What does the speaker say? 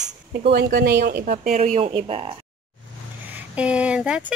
Nagawan ko na yung iba, pero yung iba. And that's it.